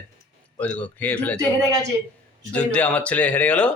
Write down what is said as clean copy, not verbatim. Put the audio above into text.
ওই দেখো খেয়ে ফেলেছে। হেরে গেছে যুদ্ধে, আমার ছেলে হেরে গেল।